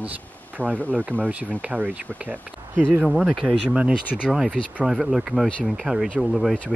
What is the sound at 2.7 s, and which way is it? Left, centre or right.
Speech, right.